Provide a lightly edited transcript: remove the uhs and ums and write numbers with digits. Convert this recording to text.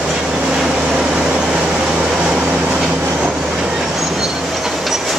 (no speech)